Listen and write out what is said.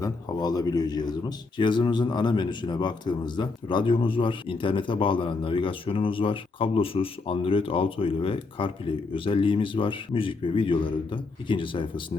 Hava alabiliyor cihazımız. Cihazımızın ana menüsüne baktığımızda radyomuz var, internete bağlanan navigasyonumuz var, kablosuz Android Auto ile ve CarPlay özelliğimiz var. Müzik ve videoları da ikinci sayfasında.